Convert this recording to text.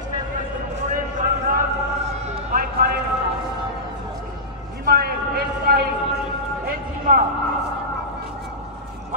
Պայքարել ենք։ Հիմա էլ, այս պահին, հենց հիմա։